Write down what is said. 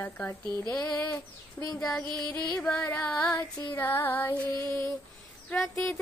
କଟିରେ ବିନ୍ଦଗିରି ବର ଚିରହି ପ୍ରତି।